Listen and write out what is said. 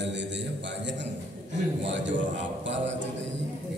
Itu nya panjang mau jual apa lah.